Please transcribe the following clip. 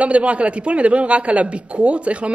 לא מדברים רק על הטיפול, מדברים רק על הביקור, צריך לומר.